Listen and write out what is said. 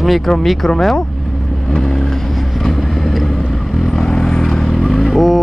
Micro, micro mesmo. O